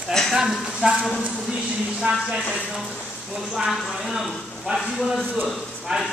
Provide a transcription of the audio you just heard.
Last time he starts from this position, he starts guys, I know, want to arm triangle. What you gonna do? Right?